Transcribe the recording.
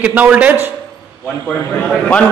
कितना वोल्टेज? 1.2।